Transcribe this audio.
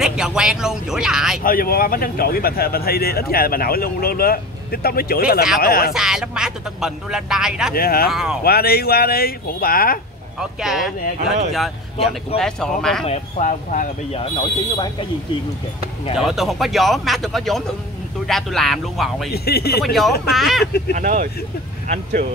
Biết giờ quen luôn, chửi lại. Thôi giờ qua bánh tráng trộn với bà Thi đi, ít ngày bà nổi luôn luôn đó. TikTok nó chửi bà là nổi à. Sai lắm má, tôi Tân Bình tôi lên đây đó. Vậy hả? Qua đi, phụ bà. Ok. Nè, chơi. Giờ này cũng ế xô má. Mẹ khoa rồi bây giờ nổi tiếng nó bán cái gì chiên luôn kìa. Trời ơi, tôi không có vốn má, tôi có vốn tôi ra tôi làm luôn rồi. Tôi có vốn má. Anh ơi, anh chửi.